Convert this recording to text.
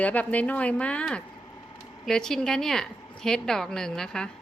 ลือแบบน้อยๆมาก เหลือชิ้นแค่เนี่ยเฮ็ดดอกหนึ่งนะคะ